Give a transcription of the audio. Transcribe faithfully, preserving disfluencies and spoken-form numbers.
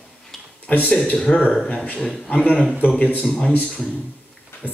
I said to her, actually, I'm gonna go get some ice cream.